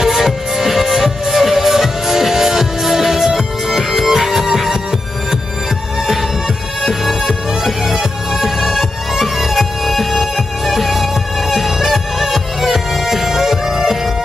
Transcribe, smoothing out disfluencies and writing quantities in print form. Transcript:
(no speech)